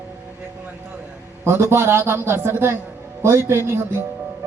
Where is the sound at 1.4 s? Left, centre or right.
Right.